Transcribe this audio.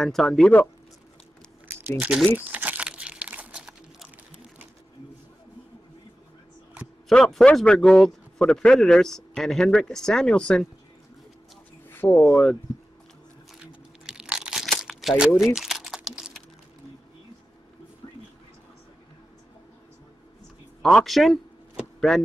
Anton Bibeau, Stinky Leafs. Filip Forsberg gold for the Predators and Henrik Samuelsson for Coyotes. Auction, brand